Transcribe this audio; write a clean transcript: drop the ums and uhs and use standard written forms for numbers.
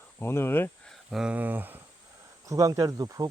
오늘 9강짜리도.